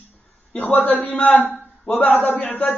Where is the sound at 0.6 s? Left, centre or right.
Left.